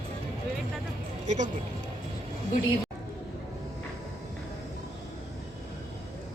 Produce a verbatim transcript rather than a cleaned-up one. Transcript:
एकच minute. Good evening.